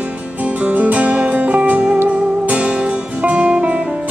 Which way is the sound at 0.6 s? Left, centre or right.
Right.